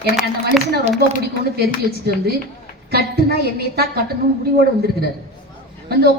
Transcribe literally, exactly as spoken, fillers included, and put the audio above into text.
எனக்கு அந்த மனுஷனை ரொம்ப பிடிக்கும்னு தெரிஞ்சு வச்சுட்டு வந்து கட்டுனா என்னைத்தான் கட்டணும்னு முடிவோடு வந்திருக்கிறார். வந்து.